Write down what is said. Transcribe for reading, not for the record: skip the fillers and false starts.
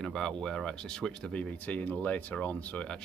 About where I actually switched the VVT in later on, so it actually